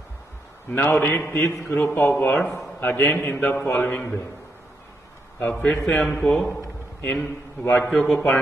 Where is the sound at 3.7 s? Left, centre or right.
Centre.